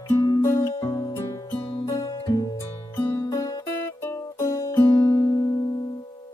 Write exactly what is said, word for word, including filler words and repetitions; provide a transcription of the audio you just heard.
(no speech)